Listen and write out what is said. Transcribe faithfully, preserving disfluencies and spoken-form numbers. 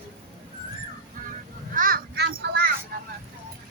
อ๋ออัมพวา